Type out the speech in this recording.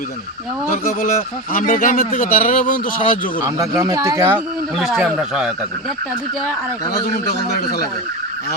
দরকার বলে আমরা গ্রামের থেকে তারা পর্যন্ত সাহায্য করবো। আমরা গ্রামের থেকে পুলিশকে আমরা সহায়তা করি। 1:30 2টা 2:30। তারা যেমন তখন এটা চালাবে।